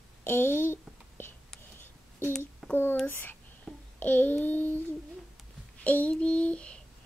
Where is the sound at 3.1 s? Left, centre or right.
Left.